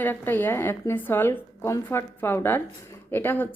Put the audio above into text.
একটা অ্যাকনেসল comfort powder, এটা হচ্ছে।